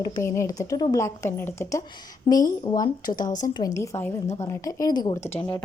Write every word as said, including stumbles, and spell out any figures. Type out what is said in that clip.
ഒരു പേന എടുത്തിട്ട്, ഒരു ബ്ലാക്ക് പെൻ എടുത്തിട്ട് May one two thousand twenty five എന്ന് പറഞ്ഞിട്ട് എഴുതി കൊടുത്തിട്ടുണ്ട് കേട്ടോ.